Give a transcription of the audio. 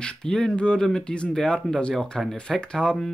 spielen würde mit diesen Werten, da sie auch keinen Effekt haben.